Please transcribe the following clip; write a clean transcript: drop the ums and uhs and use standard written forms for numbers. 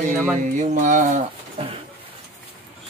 Naman. Yung mga.